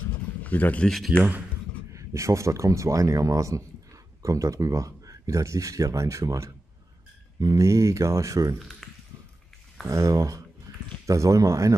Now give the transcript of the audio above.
Wie das Licht hier, ich hoffe, das kommt so einigermaßen, kommt da drüber, wie das Licht hier reinschimmert. Mega schön. Also, da soll mal einer.